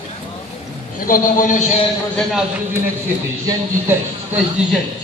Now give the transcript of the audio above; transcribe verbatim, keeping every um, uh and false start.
Przygotowuje się drużyna z Rudzinek City. Zięć i teść, teść i zięć.